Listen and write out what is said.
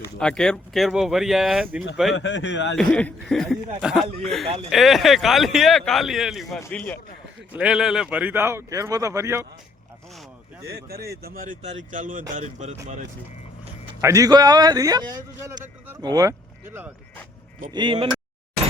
આ કેરબો ભરી આયા હે દિલીપભાઈ. એ કાલી, એ કાલી, એની માં દિલિયા, લે લે લે, ભરી દાવ કેરબો તો ભરી આવ. જે કરે તમારી તારીખ ચાલુ હોય ને તારીખ ભરત મારે છે. હજી કોઈ આવે હે દિલિયા? ઓવે. ઈ મને.